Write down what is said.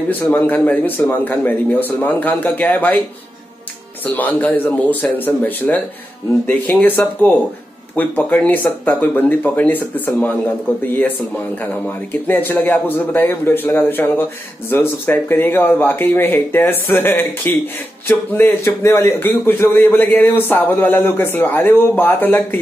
Salman Khan marry me, Salman Khan marry me. और सलमान खान का क्या है भाई, Salman Khan is the most handsome bachelor. देखेंगे सबको, कोई पकड़ नहीं सकता, कोई बंदी पकड़ नहीं सकती सलमान खान को। तो ये है सलमान खान हमारे। कितने अच्छे लगे आपको जरूर बताइएगा। वीडियो अच्छा लगा तो चैनल को जरूर सब्सक्राइब करिएगा। और वाकई में हेटर्स की चुपने वाली, क्योंकि कुछ लोगों ने ये बोला कि अरे वो साबुन वाला लोग है, अरे वो बात अलग थी।